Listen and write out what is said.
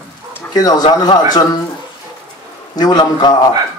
Kei jong jan lha chun New Lamka a.